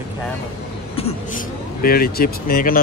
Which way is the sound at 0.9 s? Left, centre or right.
Left.